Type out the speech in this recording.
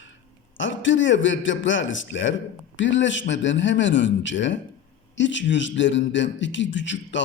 Arteria vertebralisler birleşmeden hemen önce iç yüzlerinden iki küçük dal